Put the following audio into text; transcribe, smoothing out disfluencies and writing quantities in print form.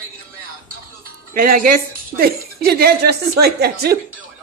And I guess your dad dresses like that too.